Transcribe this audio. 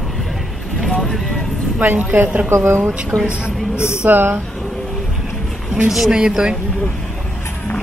Маленькая торговая улочка с уличной едой.